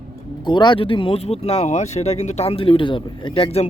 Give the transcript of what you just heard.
গোড়া যদি মজবুত না হয় সেটা কিন্তু টান দিলে উঠে যাবে। একটা এক্সাম্পল।